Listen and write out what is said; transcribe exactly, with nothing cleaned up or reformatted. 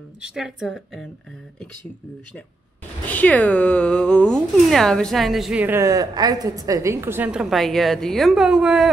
Sterkte en uh, ik zie u snel. Zo, nou, we zijn dus weer uh, uit het winkelcentrum bij uh, de Jumbo. Uh,